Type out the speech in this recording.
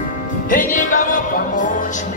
И никому помочь.